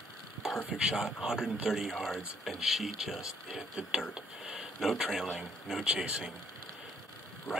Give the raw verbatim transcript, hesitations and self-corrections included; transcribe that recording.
Perfect shot, hundred thirty yards, and she just hit the dirt. No trailing, no chasing. Right.